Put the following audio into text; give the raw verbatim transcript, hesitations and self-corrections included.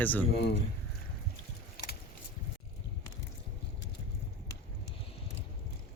अजून. हम्म.